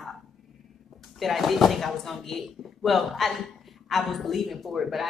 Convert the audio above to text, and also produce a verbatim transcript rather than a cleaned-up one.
That I didn't think I was gonna get. Well, I, I was believing for it, but I